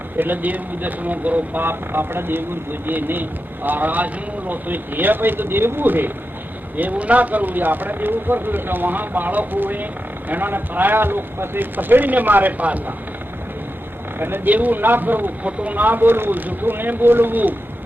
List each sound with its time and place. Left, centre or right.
0.2 s speech: right
1.6 s speech: right
14.2 s speech: right